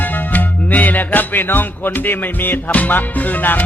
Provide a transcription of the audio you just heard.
นี่แหละครับพี่น้อง คนที่ไม่มีธรรมะคือนาง